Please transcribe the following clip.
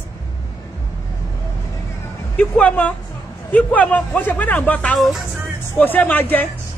Ikú ọmọ, ikú ọmọ kò ṣe pé náà ń bọ́ ta o, kò ṣe máa jẹ.